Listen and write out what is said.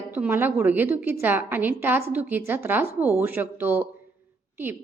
तुम्हाला गुडघेदुखीचा आणि टाचदुखीचा त्रास होऊ शकतो. टीप.